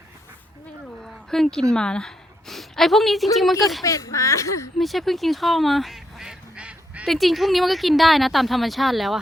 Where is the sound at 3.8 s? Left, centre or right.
Left.